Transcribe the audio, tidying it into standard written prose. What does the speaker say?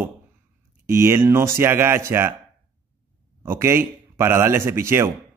Y él no se agacha, ¿ok? Para darle ese picheo.